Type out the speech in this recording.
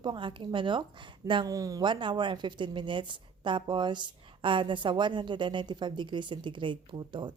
Po ang aking manok ng 1 hour and 15 minutes. Tapos, nasa 195 degrees centigrade po to.